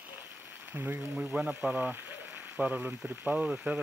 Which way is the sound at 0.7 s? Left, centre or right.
Right.